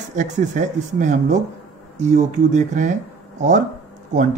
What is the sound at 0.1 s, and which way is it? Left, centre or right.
Speech, right.